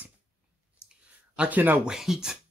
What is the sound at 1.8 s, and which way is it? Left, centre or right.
Speech, centre.